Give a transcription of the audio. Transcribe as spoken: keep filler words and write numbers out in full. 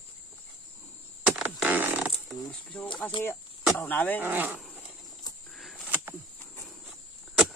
Terus piso kasi raw namin.